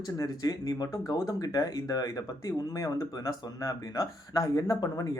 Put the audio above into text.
நெரிச்சு, நீ மட்டும் கௌதம் கிட்ட இத பத்தி உண்மைய வந்து பார்த்தீங்கன்னா சொன்ன அப்படின்னா, நான் என்ன பண்ணுவேன்னு.